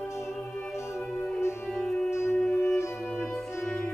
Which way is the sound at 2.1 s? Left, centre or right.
Left.